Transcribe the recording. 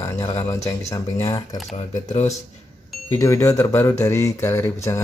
Nyalakan lonceng di sampingnya agar selalu update terus video-video terbaru dari Galeri Bujangga.